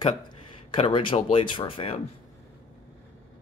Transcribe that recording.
Cut original blades for a fan.